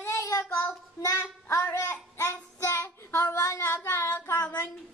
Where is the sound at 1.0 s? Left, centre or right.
Left.